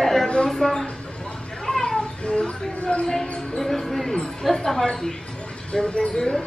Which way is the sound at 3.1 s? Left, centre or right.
Centre.